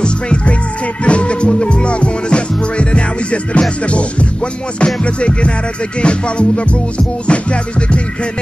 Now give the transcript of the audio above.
Strange faces came through to pull the plug on his respirator. Now he's just a vegetable. One more scrambler taken out of the game. Follow the rules, fools who carries the kingpin.